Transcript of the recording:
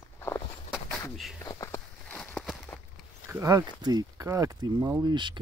Ой. Как ты, малышка?